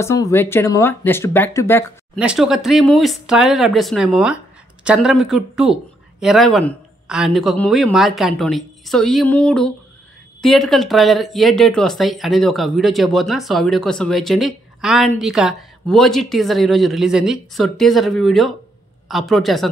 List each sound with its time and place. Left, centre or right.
0.0 s speech: centre
2.1 s speech: centre